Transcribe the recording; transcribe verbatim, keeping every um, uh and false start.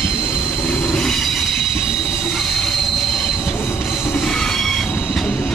(no speech)